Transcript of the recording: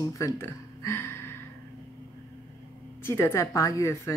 奋的。记得在8月份。